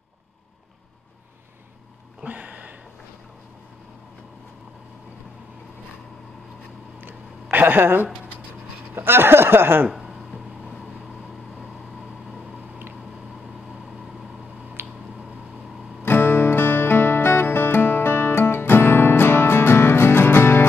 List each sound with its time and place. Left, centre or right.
2.2 s a sound: right
7.5 s a woman's voice: right
8.9 s speech: right
9.8 s a sound: centre
14.8 s squish: right
16.0 s music: left